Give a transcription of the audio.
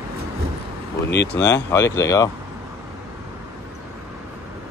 Bonito, né? Olha que legal.